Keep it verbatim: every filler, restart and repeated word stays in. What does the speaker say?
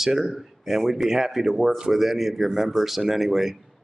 And we'd be happy to work with any of your members in any way.